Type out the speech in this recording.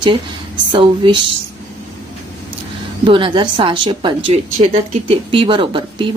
26, 2625. छेदात किती? पी बरोबर.